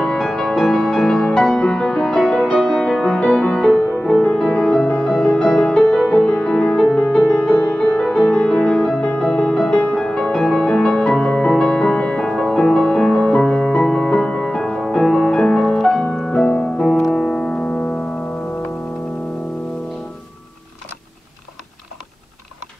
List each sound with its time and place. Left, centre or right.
0.0 s music: centre